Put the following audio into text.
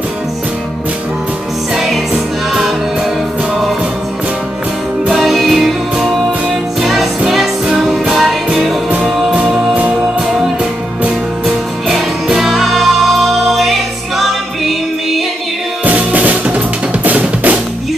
Say it's not her fault, but you just met somebody new. And now it's gonna be me and you. You.